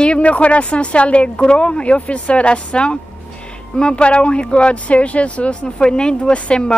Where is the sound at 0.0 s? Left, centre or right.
Left.